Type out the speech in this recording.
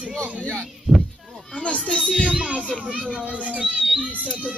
Анастасія Мазур, Миколаївська, 51.